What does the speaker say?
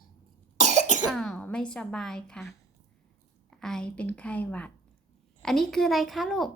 อ้าวไม่สบายค่ะ ไอเป็นไข้หวัด อันนี้คืออะไรคะลูก?